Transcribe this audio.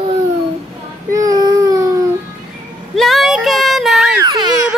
Like an icy.